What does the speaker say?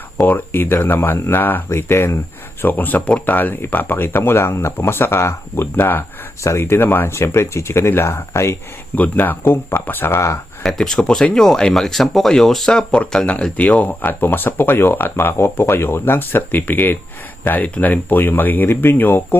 Or either naman na written. So kung sa portal, ipapakita mo lang na pumasa ka, good na. Sa written naman, syempre chichika nila ay good na kung papasa ka. Kaya tips ko po sa inyo ay mag-exam po kayo sa portal ng LTO at pumasa po kayo at makakuha po kayo ng certificate. Dahil ito na rin po yung magiging review nyo kung